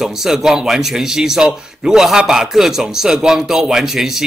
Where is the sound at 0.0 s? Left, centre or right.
Centre.